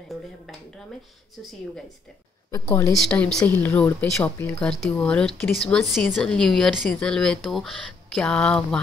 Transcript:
Road है बांद्रा में। So see you guys there. मैं कॉलेज टाइम से हिल रोड पे शॉपिंग करती हूँ और Christmas season, new year season में तो क्या वहाँ।